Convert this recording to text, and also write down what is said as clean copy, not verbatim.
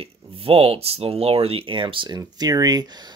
Volts, the lower the amps in theory.